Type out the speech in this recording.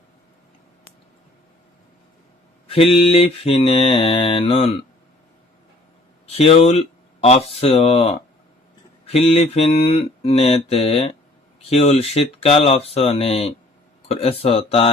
필리핀에는 겨울 없어요. ফিলিপিনেতে 겨울 শীতকাল 없어 নেই। 그래서।